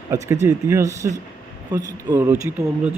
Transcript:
আজকে যে ইতিহাস রচিত আমরা।